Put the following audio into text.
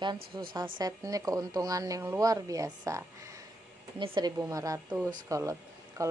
Susu saset ini keuntungan yang luar biasa. Ini 1.500 kalau.